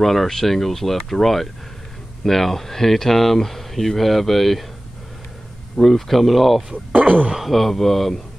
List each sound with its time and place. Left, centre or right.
0.0 s speech: centre
5.8 s speech: centre
6.9 s speech: right
7.3 s speech: centre